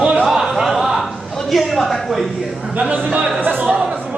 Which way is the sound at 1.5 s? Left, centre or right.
Centre.